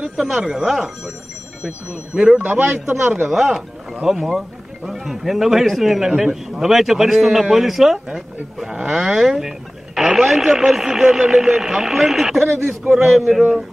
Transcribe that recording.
ఇస్తున్నారు కదా, మీరు డబా ఇస్తున్నారు కదా. నేను దబాయిస్తున్నానండి. దబాయించే పరిస్థితి ఉందా పోలీసు? దబాయించే పరిస్థితి ఏంటండి, మేము కంప్లైంట్ ఇస్తేనే తీసుకోరా మీరు.